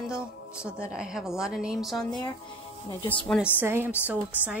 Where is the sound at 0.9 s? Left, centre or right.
Centre.